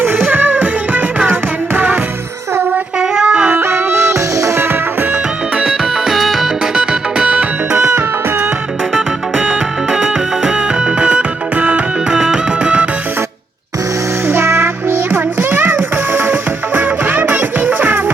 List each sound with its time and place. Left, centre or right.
0.0 s music: right
3.0 s a sound: centre
3.6 s music: right
4.6 s music: right
5.5 s music: centre
9.0 s music: centre
12.1 s music: centre
14.3 s music: right